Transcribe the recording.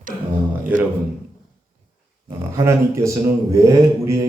여러분, 하나님께서는 왜 우리에게